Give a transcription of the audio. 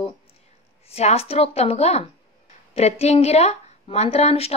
శాస్త్రోక్తముగా Pratyangira మంత్రానుష్ఠానం.